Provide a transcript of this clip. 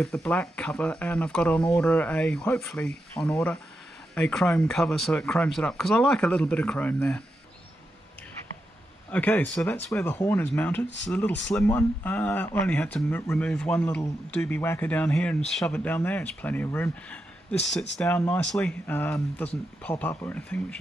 With the black cover, and I've got on order hopefully on order, a chrome cover so it chromes it up, because I like a little bit of chrome there. Okay, so that's where the horn is mounted. It's a little slim one. I only had to remove one little doobie whacker down here and shove it down there. It's plenty of room. This sits down nicely, doesn't pop up or anything, which